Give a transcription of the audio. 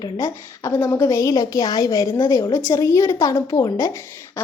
അപ്പോൾ നമുക്ക് വെയിലൊക്കെ ആയി വരുന്നതേ ഉള്ളൂ. ചെറിയൊരു തണുപ്പുമുണ്ട്.